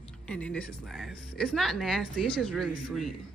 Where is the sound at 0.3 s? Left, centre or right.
Centre.